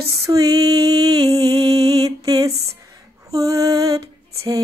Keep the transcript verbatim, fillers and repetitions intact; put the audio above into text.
Sweet this would taste.